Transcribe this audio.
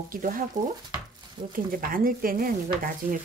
먹기도 하고, 이렇게 이제 많을 때는 이걸 나중에.